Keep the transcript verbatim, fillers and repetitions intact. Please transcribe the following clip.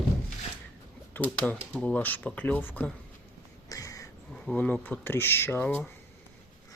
Тут була шпакльовка, воно потріщало.